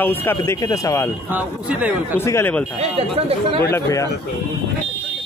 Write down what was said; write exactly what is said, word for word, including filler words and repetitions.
उसका देखे थे सवाल? हाँ, उसी लेवल का। उसी का लेवल था। गुड लक भैया।